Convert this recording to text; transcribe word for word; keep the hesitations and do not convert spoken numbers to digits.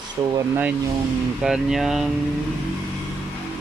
two one nine yung kanyang.